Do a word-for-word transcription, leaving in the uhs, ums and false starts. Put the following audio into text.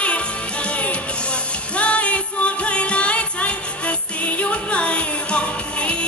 เคยตัวเคยสัวเคยหลายใจแต่สิหยุดไว้มองนี้